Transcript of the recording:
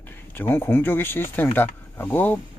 이쪽은 공조기 시스템이다 라고.